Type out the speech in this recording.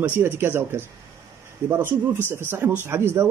مسيرة كذا وكذا. يبقى الرسول بيقول في الصحيح مسلم الحديث ده.